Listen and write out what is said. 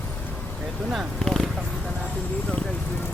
Eto na. So, kitang-kita natin dito guys yung